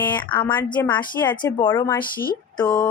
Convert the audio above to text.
আমার যে মাসি আছে, বড় মাসি, তো।